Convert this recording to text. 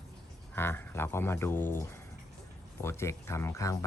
เราก็มาดู โปรเจกต์ทำข้าง